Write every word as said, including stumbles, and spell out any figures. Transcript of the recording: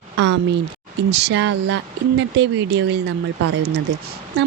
ആമീൻ. ഇൻഷാ അല്ലാ ഇന്നത്തെ വീഡിയോയിൽ നമ്മൾ പറയുന്നത്.